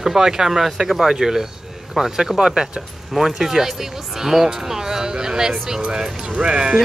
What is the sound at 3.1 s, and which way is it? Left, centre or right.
Speech, centre.